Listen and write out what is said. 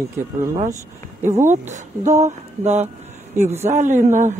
Понимаешь? И вот, да, их взяли на.